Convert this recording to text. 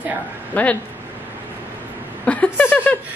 Yeah. Go ahead.